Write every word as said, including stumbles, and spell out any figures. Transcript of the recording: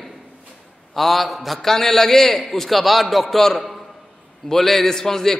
और धक्काने लगे। उसका बाद डॉक्टर बोले, रिस्पॉन्स दिए।